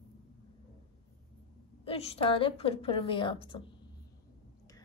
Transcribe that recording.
3 tane pırpırımı yaptım.